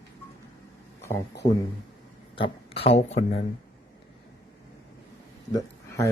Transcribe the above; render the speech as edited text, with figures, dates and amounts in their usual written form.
ของคุณกับเขาคนนั้น The